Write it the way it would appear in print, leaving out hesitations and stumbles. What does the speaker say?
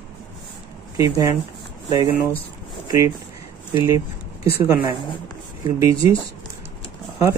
Prevent, diagnose, treat, relief किसको करना है? एक डिजीज और।